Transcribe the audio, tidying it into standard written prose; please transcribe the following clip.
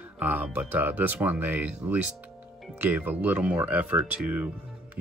But this one, they at least gave a little more effort to,